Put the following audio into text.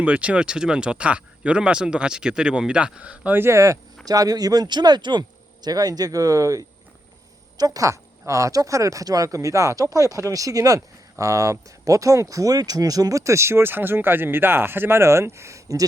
멀칭을 쳐주면 좋다. 이런 말씀도 같이 곁들여 봅니다. 이제 제가 이번 주말쯤 제가 이제 그 쪽파를 파종할 겁니다. 쪽파의 파종 시기는 보통 9월 중순부터 10월 상순까지입니다. 하지만은 이제